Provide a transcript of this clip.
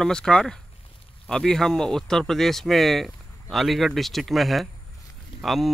नमस्कार। अभी हम उत्तर प्रदेश में अलीगढ़ डिस्ट्रिक्ट में हैं। हम।